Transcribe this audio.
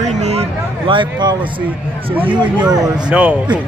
Preneed life policy so you and yours. No.